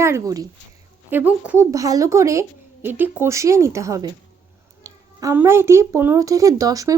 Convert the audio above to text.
গুঁড়ি এবং খুব ভালো করে এটি কষিয়ে নিতে হবে। আমরা এটি 15 থেকে 10 মিনিট।